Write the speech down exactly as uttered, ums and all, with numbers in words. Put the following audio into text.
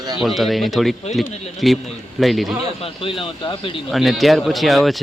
ખોલતા હતા, એની થોડી ક્લિપ ક્લિપ લઈ લીધી. અને ત્યાર પછી આવે છે.